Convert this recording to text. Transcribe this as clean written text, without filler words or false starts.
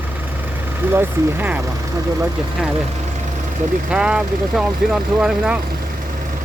ที่145ป่ะน่าจะ175เลย สวัสดีครับอยู่กับช่องออมสินออนทัวร์นะพี่น้อง